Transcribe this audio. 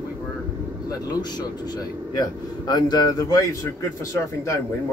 We were let loose, so to say. Yeah, and the waves are good for surfing downwind.